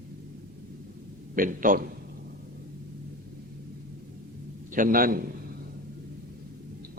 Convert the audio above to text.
เป็นต้น ฉะนั้น